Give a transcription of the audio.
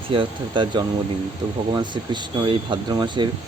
অর্থাৎ তার জন্মদিন। তো ভগবান শ্রীকৃষ্ণ এই ভাদ্র মাসের।